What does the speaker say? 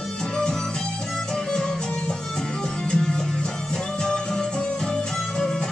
(no speech)